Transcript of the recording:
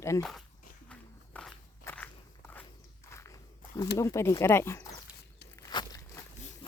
อันนี้ ลงไปนี่ก็ได้